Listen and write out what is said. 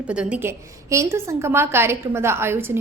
ಸಂಕಲ್ಪದೊಂದಿಗೆ ಹಿಂದೂ ಸಂಗಮ ಕಾರ್ಯಕ್ರಮದ ಆಯೋಜನೆ.